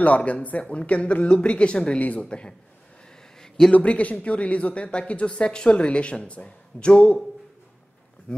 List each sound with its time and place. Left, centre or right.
0.0 s speech: left
2.0 s speech: left
2.2 s speech: left
3.3 s a sound: centre
3.7 s speech: left
8.3 s a sound: left